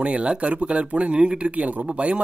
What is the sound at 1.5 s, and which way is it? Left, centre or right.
Speech, right.